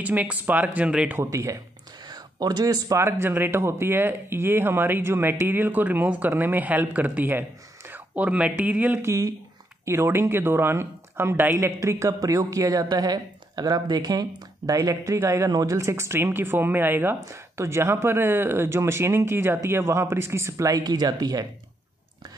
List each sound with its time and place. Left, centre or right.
0.0 s speech: centre
1.2 s speech: right
2.0 s a sound: right
3.0 s speech: right
9.0 s speech: right
14.7 s speech: right
20.8 s speech: right